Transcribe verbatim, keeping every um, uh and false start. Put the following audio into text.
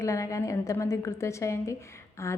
అనగానే ఎంతమందికి గుర్తొచ్చాయండి? ఆ.